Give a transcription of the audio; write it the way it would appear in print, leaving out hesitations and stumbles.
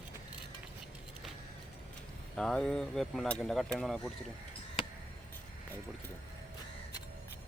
ആ വേപ്പിണ്ണാക്കിന്റെ കട്ടയെന്ന് പറഞ്ഞാൽ പൊടിച്ചിട്ട്, അത് പൊടിച്ചിട്ട്.